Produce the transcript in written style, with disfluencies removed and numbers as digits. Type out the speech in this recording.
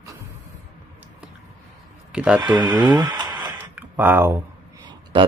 Kita tunggu. Wow. Kita